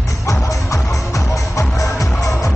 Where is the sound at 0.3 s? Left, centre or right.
Left.